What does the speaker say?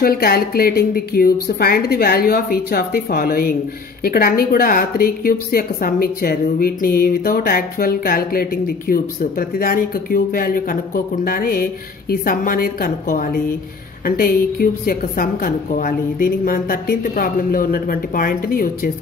Calculating the cubes, find the value of each of the following. ఇక్కడ అన్ని కూడా 3 cubes యొక్క సమ్ ఇచ్చారు. వీటిని without actual calculating the cubes, ప్రతిదాని యొక్క క్యూబ్ వాల్యూ కనుక్కోకుండానే ఈ సమ్ అనేది కనుక్కోవాలి. అంటే ఈ క్యూబ్స్ యొక్క సమ్ కనుక్కోవాలి. దీనికి మనం 13th ప్రాబ్లంలో ఉన్నటువంటి పాయింట్ని యూజ్ చేసుకోవాలి.